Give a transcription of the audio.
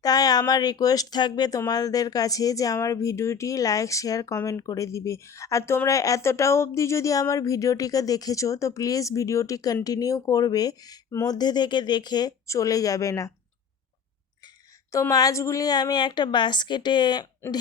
তাই আমার রিকোয়েস্ট থাকবে তোমাদের কাছে যে আমার ভিডিওটি like, share, comment করে দিবে। আর তোমরা এতটা অবধি যদি আমার ভিডিওটিকে দেখেছো তো প্লিজ ভিডিওটি কন্টিনিউ করবে, মধ্যে থেকে দেখে চলে যাবে না। তো মাছগুলি আমি একটা বাস্কেটে।